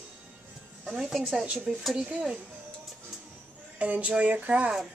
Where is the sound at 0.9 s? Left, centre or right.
Centre.